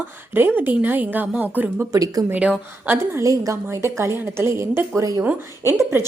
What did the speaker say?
ரேவதினா எங்கள் அம்மாவுக்கு ரொம்ப பிடிக்கும் மேடம். அதனால எங்கள் அம்மா இந்த கல்யாணத்தில் எந்த குறையும் எந்த பிரச்சனையும்.